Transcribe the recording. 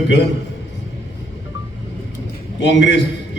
कळलं? काँग्रेस.